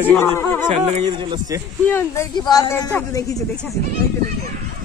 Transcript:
Sandow গেঞ্জিতে চলে এসছে। কি বাত है। দেখেছি দেখেছি।